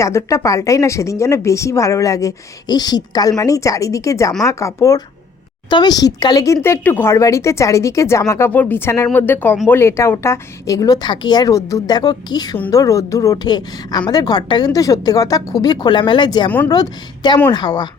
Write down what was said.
চাদরটা পাল্টাই না সেদিন যেন বেশি ভালো লাগে। এই শীতকাল মানেই চারিদিকে জামা কাপড়। তবে শীতকালে কিন্তু একটু ঘর বাড়িতে চারিদিকে জামা কাপড়, বিছানার মধ্যে কম্বল, এটা ওটা এগুলো থাকে। আর রোদ্দুর দেখো কি সুন্দর রোদ্দুর ওঠে। আমাদের ঘরটা কিন্তু সত্যি কথা খুবই খোলামেলা, যেমন রোদ তেমন হাওয়া।